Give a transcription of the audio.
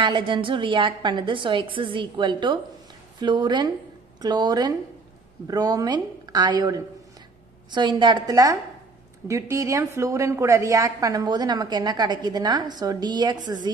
ஹாலஜன்ஸும் react பண்ணுது. So X is equal to fluorine, chlorine, bromine, iodine. So இந்த இடத்துல deuterium fluorine கூட react பண்ணும்போது நமக்கு என்ன கிடைக்குதுன்னா, so dx is